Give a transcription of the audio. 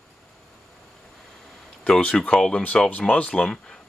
Those who call themselves Muslim